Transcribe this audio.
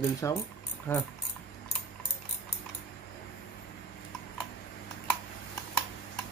Nhân sống ha.